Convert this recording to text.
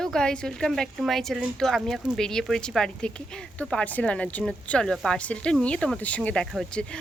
Hello guys, welcome back to my channel. তো আমি এখন বেরিয়ে পড়েছি বাড়ি থেকে, তো পার্সেল আনার জন্য। চলো পার্সেলটা নিয়ে তোমাদের সঙ্গে দেখা হচ্ছে।